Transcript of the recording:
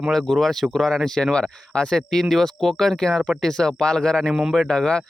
गुरुवार, शुक्रवार आणि शनिवार असे 3 दिवस कोकण किनारपट्टीसह पालघर आणि मुंबई ढगाळ.